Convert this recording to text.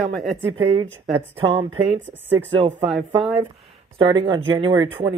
On my Etsy page, that's Tom Paints 6055. Starting on January